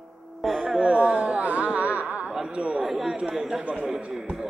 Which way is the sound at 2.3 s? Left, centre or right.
Right.